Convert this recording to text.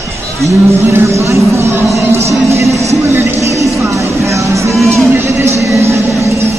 Your winner by fall and champion at 285 pounds in the junior division.